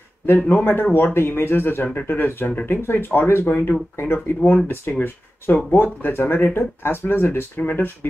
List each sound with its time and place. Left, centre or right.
0.5 s speech: left
2.0 s speech: left
2.2 s speech: left